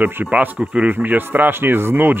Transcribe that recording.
Przy pasku, który już mi się strasznie znudzi.